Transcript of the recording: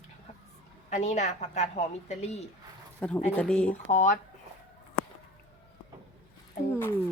อันนี้นะผักกาดหอมอิตาลี กาดหอมอิตาลี อันนี้คอส อืม